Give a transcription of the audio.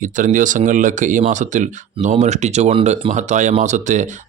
ഇത്തരം ദിവസങ്ങളിലൊക്കെ ഈ മാസത്തിൽ നോമനുഷ്ഠിച്ചുകൊണ്ട് മഹത്തായ മാസത്തെ